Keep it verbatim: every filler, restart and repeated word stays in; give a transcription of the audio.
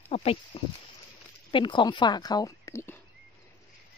เอาไป เป็นของฝากเขา